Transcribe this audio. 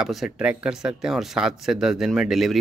आप उसे ट्रैक कर सकते हैं और 7 से 10 दिन में डिलीवरी।